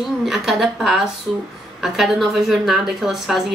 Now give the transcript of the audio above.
A cada passo, a cada nova jornada que elas fazem.